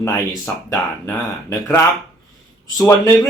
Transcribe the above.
ในสัปดาห์หน้านะครับ ส่วนในเ